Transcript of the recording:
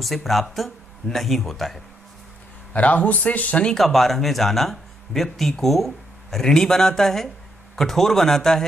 से प्राप्त नहीं होता है। राहु से शनि का 12वें जाना व्यक्ति को ऋणी बनाता है, कठोर बनाता है।